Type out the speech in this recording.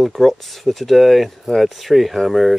Grots for today. I had 3 hammers.